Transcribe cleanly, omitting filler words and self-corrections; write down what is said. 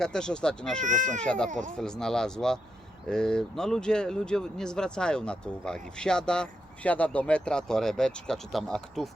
Też ostatnio naszego sąsiada portfel znalazła. No ludzie nie zwracają na to uwagi. Wsiada do metra, torebeczka czy tam aktówka.